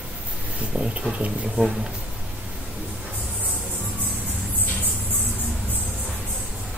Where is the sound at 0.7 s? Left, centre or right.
Right.